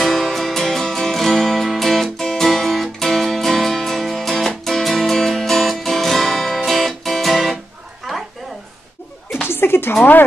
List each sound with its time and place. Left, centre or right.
0.0 s music: centre
8.1 s a sound: centre
9.5 s music: left